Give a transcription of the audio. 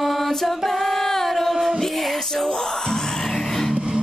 Wants a battle, it's a war.